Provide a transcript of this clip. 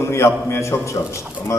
Bunu yapmaya çok çalıştım ama.